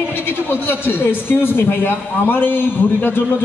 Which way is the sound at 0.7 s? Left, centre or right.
Left.